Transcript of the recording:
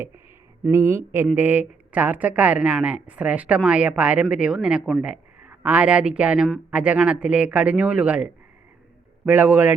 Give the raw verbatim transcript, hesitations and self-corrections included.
നീ എന്റെ ചാർച്ചക്കാരനാണ്. ശ്രേഷ്ഠമായ പാരമ്പര്യവും നിനക്കുണ്ട്. ആരാധിക്കാനും അജഗണത്തിലെ കടിഞ്ഞൂലുകൾ വിളവുകളുടെ.